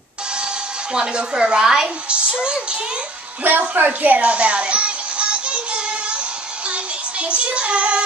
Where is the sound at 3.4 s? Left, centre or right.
Right.